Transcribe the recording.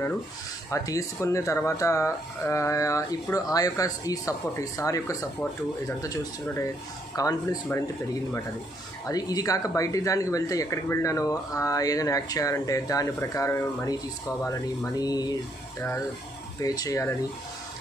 ఆ తీసుకున్న తర్వాత ఇప్పుడు ఆ యొక్క ఈ సపోర్ట్, ఈ సార్ యొక్క సపోర్టు ఇదంతా చూస్తుంటే కాన్ఫిడెన్స్ మరింత పెరిగిందన్నమాట. అది ఇది కాక బయటికి దానికి వెళ్తే ఎక్కడికి వెళ్ళినానో ఏదైనా యాక్ట్ చేయాలంటే దాని ప్రకారం మనీ తీసుకోవాలని, మనీ పే చేయాలని.